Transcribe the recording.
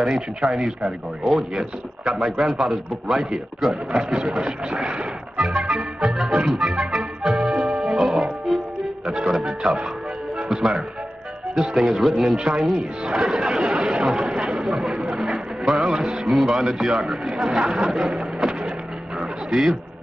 That ancient Chinese category. Oh, yes. Got my grandfather's book right here. Good. Ask me some questions. Uh-oh. That's going to be tough. What's the matter? This thing is written in Chinese. Oh. Well, let's move on to geography. Steve?